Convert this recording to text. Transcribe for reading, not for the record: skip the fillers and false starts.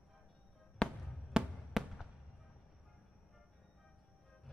(no speech)